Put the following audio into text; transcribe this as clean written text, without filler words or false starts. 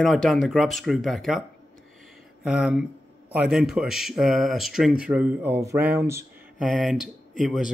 Then I'd done the Grubscrew back up. I then put a string through of rounds, and it was